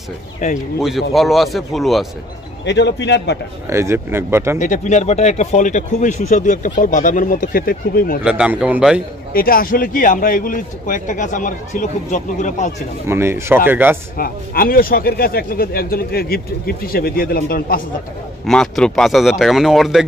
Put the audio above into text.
এই ওই যে ফলও আছে, ফুলও আছে। এটা হলো পিনাট বাটার। এই যে পিনাট বাটার, এটা পিনাট বাটার একটা ফল, এটা খুবই সুস্বাদু একটা ফল, বাদামের মতো খেতে খুবই মজা। এটার দাম কেমন ভাই? এটা আসলে কি, আমরা এগুলি কয়েকটা গাছ আমার ছিল, খুব যত্ন করে পালছিলাম, মানে শখের গাছ। হ্যাঁ, আমিও শখের গাছ একজনকে গিফট হিসেবে দিয়ে দিলাম, ধরেন 5000 টাকা। মাত্র 5000 টাকা, মানে অর্ধেক।